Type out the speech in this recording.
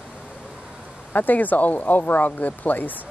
I think it's an overall good place.